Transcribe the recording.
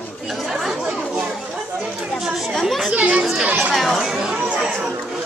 That must be about.